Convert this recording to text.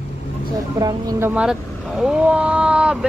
Seberang Indomaret. Wah,